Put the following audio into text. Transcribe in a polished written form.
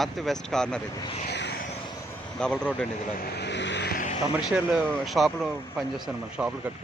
North west corner ఇది. Double road అండి ఇది. ఇలాగా కమర్షియల్ షాపులు పనిచేస్తాను మన షాపులు కట్టుకు.